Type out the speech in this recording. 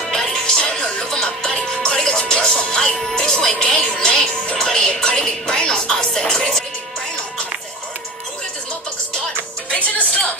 Body, shining all over my body. Cardi got your bitch on Molly. Bitch, you ain't gang, you lame. Cardi, Cardi be brain on offset. Cardi be brain on offset. Who got this motherfucker started? Bitch in the slum.